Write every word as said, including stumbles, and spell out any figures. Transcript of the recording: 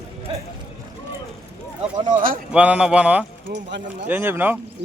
బాగున్నా, బాగున్నావా? ఏం చెప్పినావు?